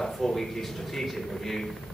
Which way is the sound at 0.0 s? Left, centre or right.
Centre.